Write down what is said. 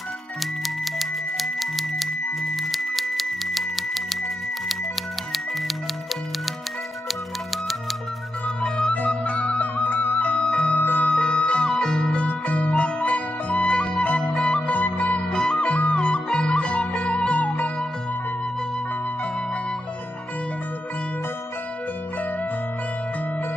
(no speech)